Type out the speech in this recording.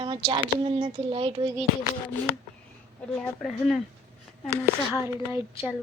એમાં ચાર્જિંગ જ નથી, લાઇટ વહી ગઈ હતી સવારની, એટલે આપણે છે ને એના સહારે લાઇટ ચાલુ.